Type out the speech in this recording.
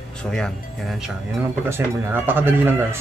So yan siya. Yan lang pag-assemble niya. Napakadali lang guys.